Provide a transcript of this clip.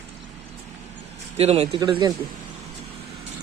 तिथं म्हणजे तिकडेच घ्या ना ते.